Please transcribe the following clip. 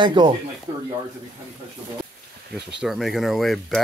Ankle. Getting like 30 yards every time he touched the ball. I guess we'll start making our way back.